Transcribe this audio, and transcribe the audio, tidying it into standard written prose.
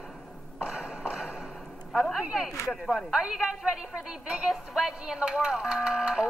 I don't think they think that's funny. Are you guys ready for the biggest wedgie in the world? Oh.